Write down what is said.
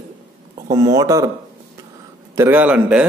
ఒక మోటార్ తిరగాలంటే.